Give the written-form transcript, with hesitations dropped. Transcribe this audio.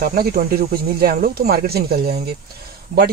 अपना कि 20 रुपीज़ मिल जाए हम लोग तो मार्केट से निकल जाएंगे। बट।